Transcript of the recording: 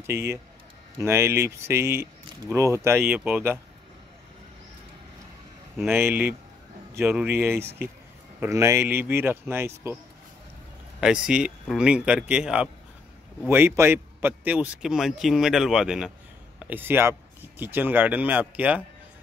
चाहिए। नए लीफ से ही ग्रो होता है ये पौधा। नए लीफ ज़रूरी है इसकी और नए लीफ ही रखना है इसको। ऐसी प्रूनिंग करके आप वही पत्ते उसके मल्चिंग में डलवा देना। ऐसी आप किचन गार्डन में आपके यहाँ।